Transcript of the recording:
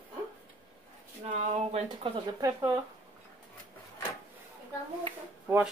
Now I'm going to cut up the pepper. Wash.